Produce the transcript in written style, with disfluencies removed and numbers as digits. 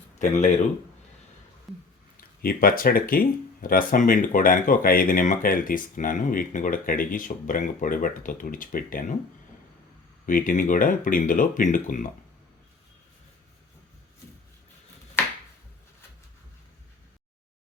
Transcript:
తినలేరు. ఈ పచ్చడికి రసం పిండుకోవడానికి ఒక 5 నిమ్మకాయలు తీసుకున్నాను. వీటిని కూడా కడిగి శుభ్రంగా పొడిబట్టతో తుడిచిపెట్టాను. వీటిని కూడా ఇప్పుడు ఇందులో పిండుకుందాం.